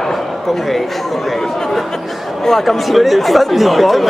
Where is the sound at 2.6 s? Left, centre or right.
Centre.